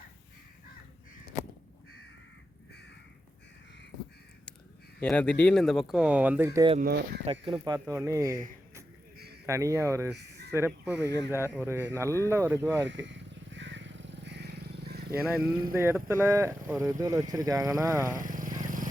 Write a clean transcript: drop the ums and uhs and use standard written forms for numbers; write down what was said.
ஏன்னா திடீர்னு இந்த பக்கம் வந்துக்கிட்டே இருந்தோம். டக்குன்னு பார்த்தோன்னே தனியாக ஒரு சிறப்பு மிகுந்த ஒரு நல்ல ஒரு இதுவாக இருக்குது. ஏன்னா இந்த இடத்துல ஒரு இதில் வச்சுருக்காங்கன்னா.